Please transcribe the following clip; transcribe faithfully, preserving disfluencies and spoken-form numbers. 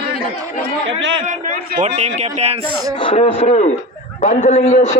Both team captains. Shri Shri Panchalingeshwara.